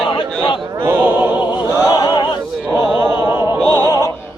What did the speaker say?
Козацького.